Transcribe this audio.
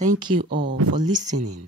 Thank you all for listening.